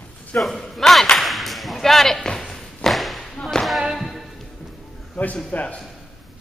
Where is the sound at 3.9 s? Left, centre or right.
Centre.